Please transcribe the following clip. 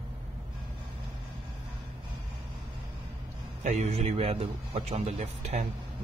I usually wear the watch on the left hand.